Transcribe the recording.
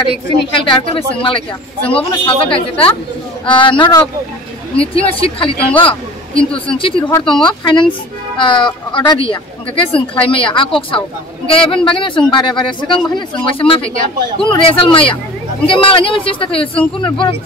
Chini health director bai chwng malaikha. Chwng obono sajak jeta norok ni thingo seat khali tongo, kintu chwng chithi rohor tongo, finance order riya, hingke chwng khlai maya a kok sao. Hingke eboni bagwino chwng bare bare swkang bahai chwng waisa ma khaikha, kunu result maya. Hingke malaini chesta khaio chwng kunu borok.